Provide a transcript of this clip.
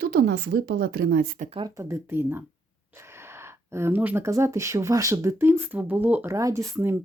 Тут у нас випала 13-та карта "Дитина". Можна казати, що ваше дитинство було радісним.